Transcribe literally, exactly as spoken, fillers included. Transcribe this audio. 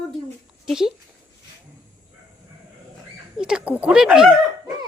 দেখি, এটা কুকুরের ডিম।